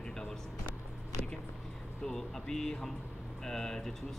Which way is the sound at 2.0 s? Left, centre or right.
Centre.